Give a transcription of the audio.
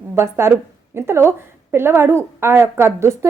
వస్తారు. ఇంతలో పిల్లవాడు ఆ యొక్క దుస్తులు.